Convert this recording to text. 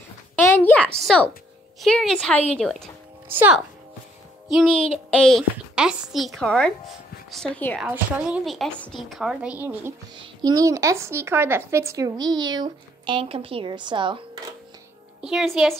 And yeah, so here is how you do it. So you need a SD card. So here, I'll show you the SD card that you need. You need an SD card that fits your Wii U and computer. So here's the